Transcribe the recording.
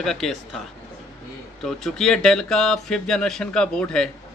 का केस था। तो चूँकि ये डेल का 5th generation का बोर्ड है।